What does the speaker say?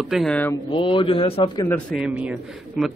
होते हैं वो जो है सब के अंदर सेम ही है।